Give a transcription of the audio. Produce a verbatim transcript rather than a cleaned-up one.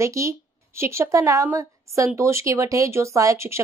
कि शिक्षक का नाम संतोष केवट है, जो सहायक शिक्षक।